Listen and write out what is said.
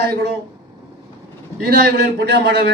ನಾಯಿಗಳು, ಈ ನಾಯಿಗಳೇನು ಪುಣ್ಯ ಮಾಡವೆ.